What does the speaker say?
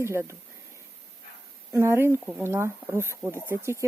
Вигляду. На ринку вона розходиться. Тільки